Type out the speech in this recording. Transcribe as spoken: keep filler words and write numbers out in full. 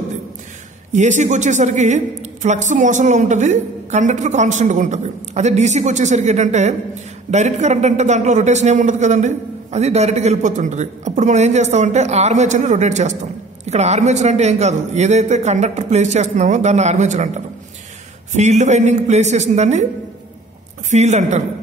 ఏసీకి వచ్చేసరికి ఫ్లక్స్ మోషన్లో ఉంటుంది, కండక్టర్ కాన్స్టెంట్గా ఉంటుంది. అదే డీసీకి వచ్చేసరికి ఏంటంటే డైరెక్ట్ కరెంట్ అంటే దాంట్లో రొటేషన్ ఏమి ఉండదు కదండి, అది డైరెక్ట్గా వెళ్ళిపోతుంటుంది. అప్పుడు మనం ఏం చేస్తామంటే ఆర్మేచర్ని రొటేట్ చేస్తాం. ఇక్కడ ఆర్మేచర్ అంటే ఏం కాదు, ఏదైతే కండక్టర్ ప్లేస్ చేస్తున్నామో దాన్ని ఆర్మేచర్ అంటారు. Field winding place చేసిన దాన్ని ఫీల్డ్ అంటారు.